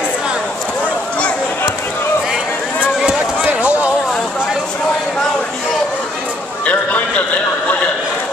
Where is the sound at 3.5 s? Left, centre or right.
Right.